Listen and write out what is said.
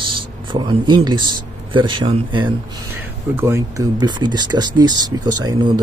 For an English version, and we're going to briefly discuss this because I know.